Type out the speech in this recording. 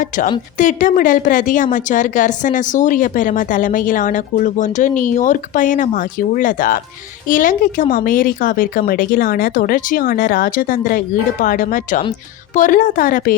மற்றும் திட்டமிடல் பிரதி அமைச்சர் ஹர்ஷன சூரியபெரும தலைமையிலான குழு ஒன்று நியூயோர்க் பயணமாகியுள்ளது. இலங்கைக்கும் அமெரிக்காவிற்கும் இடையிலான தொடர்ச்சியான ராஜதந்திர ஈடுபாடு மற்றும் பொருளாதார